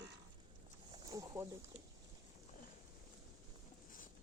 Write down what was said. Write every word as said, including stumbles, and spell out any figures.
Уходити.